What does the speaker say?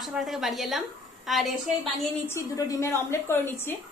বাসা থেকে বাড়ি এলাম, আর এসেই বানিয়ে নিচ্ছি দুটো ডিমের অমলেট করে নিচ্ছি।